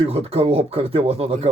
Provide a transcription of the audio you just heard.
От коробках, де воно на.